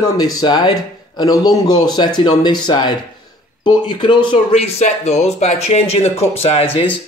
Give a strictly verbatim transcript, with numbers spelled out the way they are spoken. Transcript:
On this side and a Lungo setting on this side. But you can also reset those by changing the cup sizes.